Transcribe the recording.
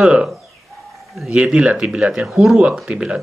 යෙදිලා තිබිලා තියෙන හුරුවක් තිබිලා.